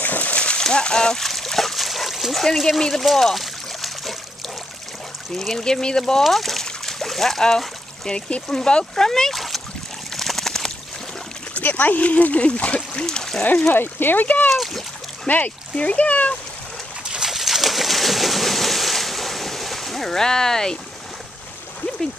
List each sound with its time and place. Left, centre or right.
0.0 s a sound: left
0.4 s splash: centre
2.9 s trickle: centre
5.3 s speech: centre
6.2 s splash: centre
8.5 s speech: centre
10.1 s bird: centre
11.5 s speech: left
13.0 s speech: centre
13.4 s speech: left
14.2 s speech: left
14.5 s speech: centre
15.2 s speech: left
17.1 s a sound: centre